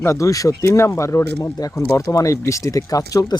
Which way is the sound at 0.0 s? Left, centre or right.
Left.